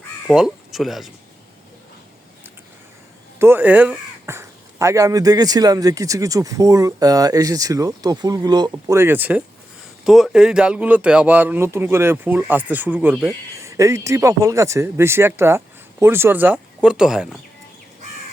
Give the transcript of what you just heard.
ফল চলে আসবে। তো এর আগে আমি দেখেছিলাম যে কিছু কিছু ফুল এসেছিল, তো ফুলগুলো পড়ে গেছে। তো এই ডালগুলোতে আবার নতুন করে ফুল আসতে শুরু করবে। এই টিপা ফল গাছে বেশি একটা পরিচর্যা করতে হয় না।